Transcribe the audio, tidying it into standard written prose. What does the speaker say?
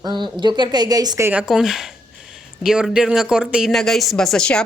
Ang joker kay guys kay akong gi-order nga kortina guys basta.